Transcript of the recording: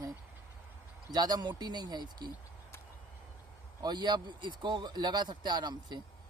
है, ज़्यादा मोटी नहीं है इसकी। और ये अब इसको लगा सकते हैं आराम से।